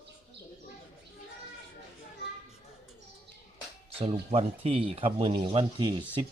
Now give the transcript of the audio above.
สรุปวันที่ครับมื้อนี้วันที่